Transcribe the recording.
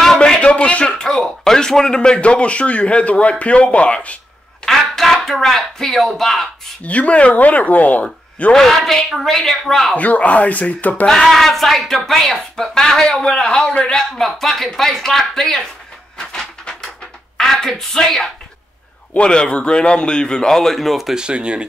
To make double sure. I just wanted to make double sure you had the right P.O. box. I got the right P.O. box. You may have read it wrong. I didn't read it wrong. Your eyes ain't the best. My eyes ain't the best, but my hell, when I hold it up in my fucking face like this, I could see it. Whatever, Gran, I'm leaving. I'll let you know if they send you anything.